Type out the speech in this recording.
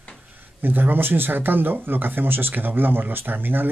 Mientras vamos insertando, lo que hacemos es que doblamos los terminales.